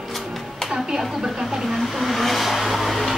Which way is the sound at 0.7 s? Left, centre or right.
Centre.